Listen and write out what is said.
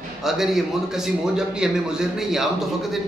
अगर ये मुनकसिम हो जब भी हमें मुज़िर नहीं है, हम तो फ़क़त।